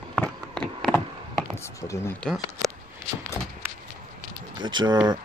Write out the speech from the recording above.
Put in like that. Get your